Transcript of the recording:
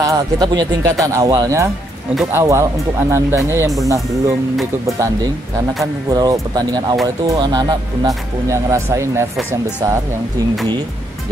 Kita punya tingkatan awalnya. Untuk awal, untuk anandanya yang pernah belum ikut bertanding, karena kan kalau pertandingan awal itu anak-anak pernah punya ngerasain nervous yang besar, yang tinggi.